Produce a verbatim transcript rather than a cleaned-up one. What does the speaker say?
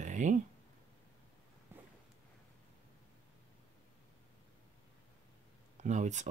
Okay. Now it's